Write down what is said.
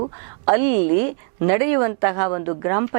ಅಲ್ಲಿ ನಡೆಯುವಂತಹ ಒಂದು ಗ್ರಾಮ.